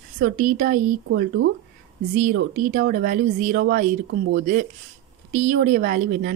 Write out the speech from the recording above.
So theta equal to 0, டீட்டாவோட value ஜீரோவாக இருக்கும்போது டீயோடைய value என்னன்னு.